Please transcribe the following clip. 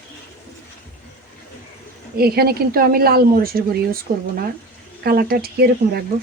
এখানে কিন্তু আমি লাল মরিচের গুঁড়ি ইউজ করব না, কালারটা ঠিক এরকম রাখবো।